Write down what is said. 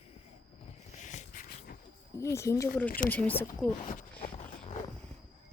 이게 개인적으로 좀 재밌었고.